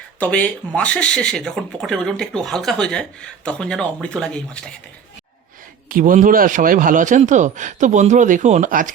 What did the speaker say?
তবে মাসের শেষে যখন পকেটের ওজনটা একটু হালকা হয়ে যায়, তখন যেন অমৃত লাগে এই মাছটা খেতে। কি বন্ধুরা, সবাই ভালো আছেন তো? তো বন্ধুরা দেখুন, আজ।